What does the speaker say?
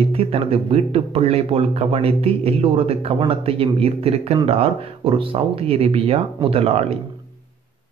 தனது வீட்டு பிள்ளை போல் கவனித்து எல்லோரது கவனத்தையும் ஈர்த்திருக்கின்றார் ஒரு சவுதி அரேபியா முதலாளி.